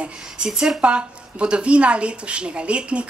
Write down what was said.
Sicer pa bodo vina letošnjega letnika.